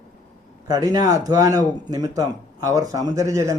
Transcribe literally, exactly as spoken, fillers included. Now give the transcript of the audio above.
കഠിനാധ്വാനവും നിമിത്തം അവർ സമുദ്രജലം.